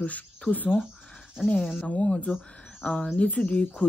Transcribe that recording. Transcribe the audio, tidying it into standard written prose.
ཐུག་སོང་། ཨ་ནི་མདང་དགོང་ང་ཚོ་གནས་ཚུལ་འདི་གོ་